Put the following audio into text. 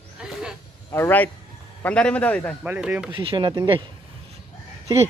Alright. Pandari mo daw ito. Mali daw yung posisyon natin, guys. Sige.